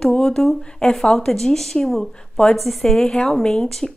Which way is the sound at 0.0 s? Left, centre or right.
Centre.